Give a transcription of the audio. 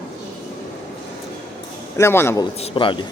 Йдемо на вулицю, справді.